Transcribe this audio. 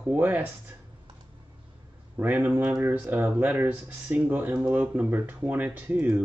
Quest. Random letters, single envelope number 22.